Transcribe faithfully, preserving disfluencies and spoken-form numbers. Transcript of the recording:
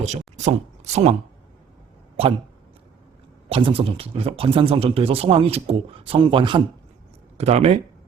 거죠. 성, 성왕, 관, 관산성 전투. 그래서 관산성 전투에서 성왕이 죽고 성관한. 그 다음에.